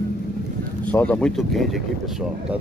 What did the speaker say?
O sol tá muito quente aqui, pessoal. Tá